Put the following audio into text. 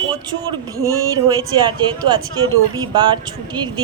প্রচুর ভিড় হয়েছে, আর যেহেতু আজকে রবিবার ছুটির দিন।